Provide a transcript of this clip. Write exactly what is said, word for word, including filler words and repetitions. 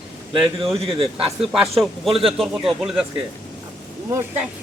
না, এদিকে ওইদিকে দে। আজকে পাঁচশো বলে দে, তোর কত বলে দে আজকে। মোর।